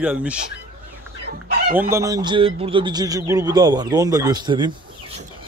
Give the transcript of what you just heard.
Gelmiş. Ondan önce burada bir civciv grubu daha vardı. Onu da göstereyim.